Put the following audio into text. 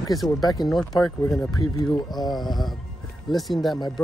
Okay, so we're back in Northpark. We're gonna preview a listing that my